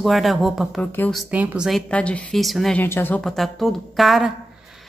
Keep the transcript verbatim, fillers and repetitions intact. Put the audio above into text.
Guarda-roupa, porque os tempos aí tá difícil, né, gente? As roupas tá tudo cara.